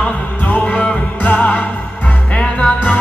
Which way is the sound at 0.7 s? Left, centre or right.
Left.